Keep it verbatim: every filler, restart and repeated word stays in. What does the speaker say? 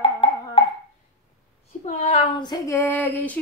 시방세계 계시.